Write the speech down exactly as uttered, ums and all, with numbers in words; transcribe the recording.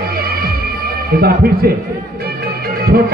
एक बार फिर से। छोटा।